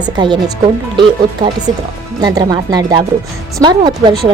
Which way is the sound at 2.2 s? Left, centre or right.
Centre.